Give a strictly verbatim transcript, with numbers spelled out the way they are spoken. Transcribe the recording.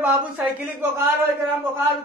बाबू cycle बुखार हो, हम बुखार।